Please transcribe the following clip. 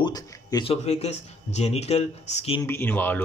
Oesophagus, genital, skin भी involve.